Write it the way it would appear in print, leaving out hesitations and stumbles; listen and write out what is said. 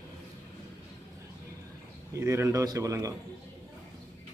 ఇది రెండవ శివలింగం.